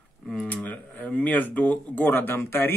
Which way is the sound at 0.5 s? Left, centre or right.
Left.